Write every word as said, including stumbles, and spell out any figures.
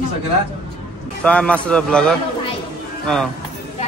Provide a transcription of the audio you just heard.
So I'm master blogger. Uh.